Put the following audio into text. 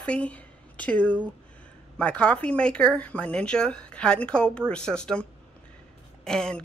Coffee to my coffee maker, my Ninja hot and cold brew system, and